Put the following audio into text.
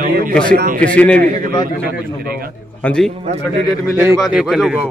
किसी ने भी, हाँ जी, कैंडिडेट मिलने के बाद।